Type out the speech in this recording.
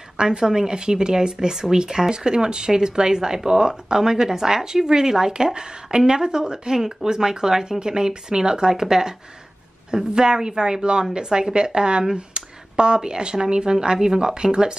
I'm filming a few videos this weekend. I just quickly want to show you this blazer that I bought. Oh my goodness, I actually really like it. I never thought that pink was my colour. I think it makes me look like a bit very, very blonde. It's like a bit Barbie-ish, and I've even got pink lipstick.